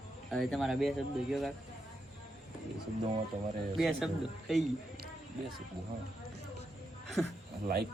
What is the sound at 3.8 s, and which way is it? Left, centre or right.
Speech, centre.